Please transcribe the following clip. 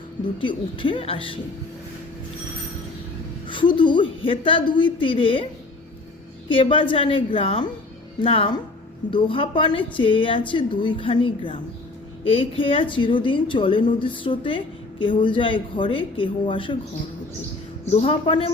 দুটি উঠে আসে। শুধু হেতা দুই তীরে কেবা জানে গ্রাম নাম, দোহাপানে চেয়ে আছে দুইখানি গ্রাম। এই খেয়া চিরদিন চলে নদীর স্রোতে, কেহ যায় ঘরে কেহ আসে ঘর হতে। দোহাপানে।